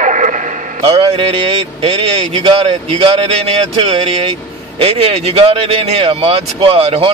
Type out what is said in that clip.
All right, 88, 88, you got it. You got it in here too, 88. 88, you got it in here, Mod Squad.